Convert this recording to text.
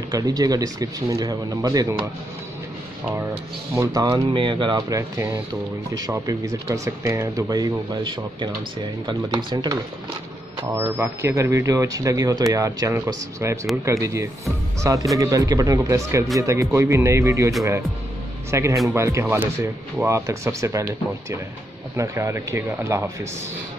कर लीजिएगा, डिस्क्रिप्शन में जो है वो नंबर दे दूँगा। और मुल्तान में अगर आप रहते हैं तो इनके शॉप पे विज़िट कर सकते हैं, Dubai mobile shop के नाम से है इनका, अलमदीफ सेंटर में। और बाकी अगर वीडियो अच्छी लगी हो तो यार चैनल को सब्सक्राइब ज़रूर कर दीजिए, साथ ही लगे बेल के बटन को प्रेस कर दीजिए ताकि कोई भी नई वीडियो जो है second hand mobile के हवाले से वो आप तक सबसे पहले पहुंचती रहे। अपना ख्याल रखिएगा, अल्लाह हाफिज़।